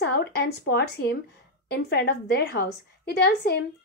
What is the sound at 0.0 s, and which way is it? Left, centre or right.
A woman's voice, left.